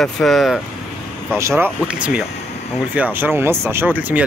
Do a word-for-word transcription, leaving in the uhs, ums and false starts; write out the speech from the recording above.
في في عشرة وثلاثمية، نقول فيها عشرة ونص، عشرة وثلاثمية.